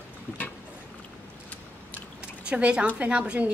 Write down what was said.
吃肥肠，肥肠不是你。